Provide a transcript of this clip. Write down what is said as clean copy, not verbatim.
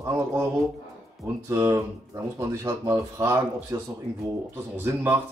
300 Euro. Und da muss man sich halt mal fragen, ob sie das noch irgendwo, ob das noch Sinn macht.